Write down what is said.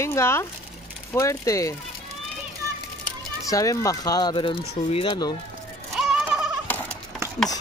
Venga, fuerte. Sabe en bajada, pero en subida no.